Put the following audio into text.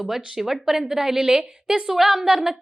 सोबत शेवटपर्यंत राहिलेले ते 16 आमदार.